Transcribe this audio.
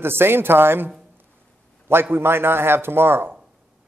The same time, like we might not have tomorrow.